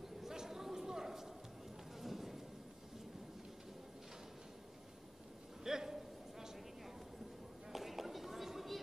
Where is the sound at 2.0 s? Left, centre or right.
Centre.